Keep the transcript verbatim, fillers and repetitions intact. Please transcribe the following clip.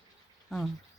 어.